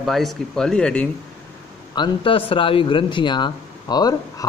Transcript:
22 की पहली हेडिंग, अंतःस्रावी ग्रंथियां और।